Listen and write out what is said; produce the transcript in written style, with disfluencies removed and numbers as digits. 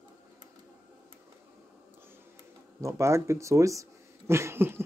Not bad, good size.